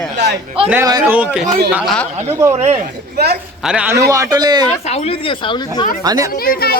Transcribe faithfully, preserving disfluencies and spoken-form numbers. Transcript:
नाही भाई, ओके. हा? अनुभव रे. अरे, अनुभव आठवले. सावलीत घे, सावलीत घे. आणि.